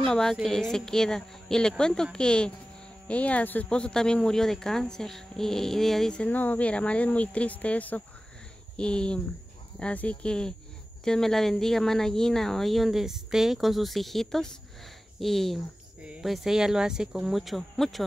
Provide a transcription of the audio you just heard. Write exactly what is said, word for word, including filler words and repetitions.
Uno va que se queda. Y le cuento que ella, su esposo también murió de cáncer. Y, y ella dice, no, viera, madre, es muy triste eso. Y así que Dios me la bendiga, hermana Gina, ahí donde esté con sus hijitos. Y Sí. pues ella lo hace con mucho, mucho.